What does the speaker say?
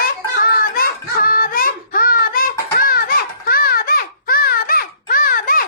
হবে হবে হবে হবে হবে হবে হবে।